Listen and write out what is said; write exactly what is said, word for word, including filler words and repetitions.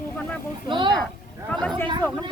เพิ่นมาบวงสรวงก็เขามาเสี่ยงโชคนำ